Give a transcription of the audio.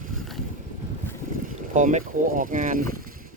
พอแมคโครออกงาน